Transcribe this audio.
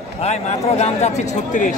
ভাই মাত্র দাম যাচ্ছে 36।